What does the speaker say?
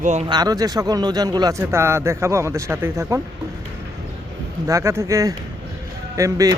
এবং আরও যে সকল নৌযানগুলো আছে তা দেখাবো, আমাদের সাথেই থাকুন। ঢাকা থেকে এমবি